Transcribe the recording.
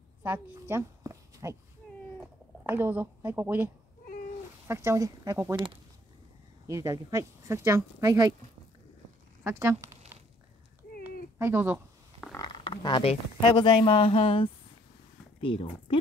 さきちゃん。はい。はい、どうぞ。はい、ここおいで。さきちゃんおいで。はい、ここおいで。入れてあげる。はい、さきちゃん。はいはい。さきちゃん。はい、どうぞ。食べ。おはようございます。ペロペロ。